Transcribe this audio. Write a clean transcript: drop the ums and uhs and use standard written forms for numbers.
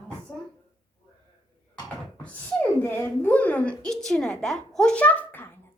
Şimdi bunun içine de hoşaf kaynatacağım.